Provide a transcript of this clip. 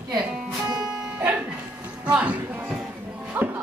Yeah. Right.